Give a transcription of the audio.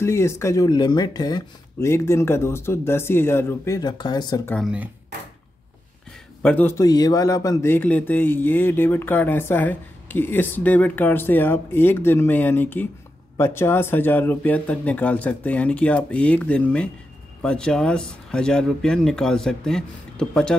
इसलिए इसका जो लिमिट है एक दिन का दोस्तों 10,000 रुपये रखा है सरकार ने। पर दोस्तों ये वाला अपन देख लेते हैं, ये डेबिट कार्ड ऐसा है कि इस डेबिट कार्ड से आप एक दिन में यानी कि 50,000 रुपया तक निकाल सकते हैं, यानी कि आप एक दिन में 50,000 रुपया निकाल सकते हैं। तो 50।